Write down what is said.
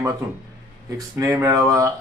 माध्यमातून एक स्नेह मेळावा.